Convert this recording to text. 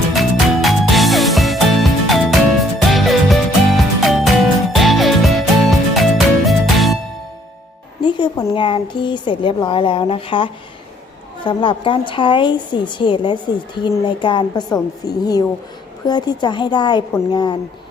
นี่คือผลงานที่เสร็จเรียบร้อยแล้วนะคะ สำหรับการใช้สีเฉดและสีทินในการผสมสีฮิว เพื่อที่จะให้ได้ผลงาน